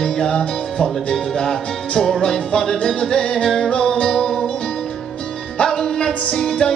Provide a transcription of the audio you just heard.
Ya, follow diddle da, chore I follow diddle dare oh. Old Nancy.